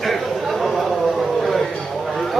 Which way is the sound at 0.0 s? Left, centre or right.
Centre.